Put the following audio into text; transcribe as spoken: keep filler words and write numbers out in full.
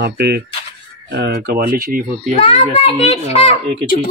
यहाँ पे कवाली शरीफ होती है, कोई भी ऐसी एक अच्छी।